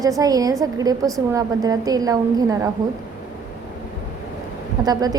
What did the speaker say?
साहाय्याने सगळीकडे पसरवून आपण त्याला तेल लावून घेणार आहोत. आता आपलं